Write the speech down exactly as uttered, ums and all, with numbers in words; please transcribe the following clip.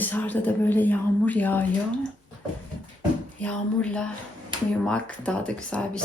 Dışarıda da böyle yağmur yağıyor. Yağmurla uyumak daha da güzel bir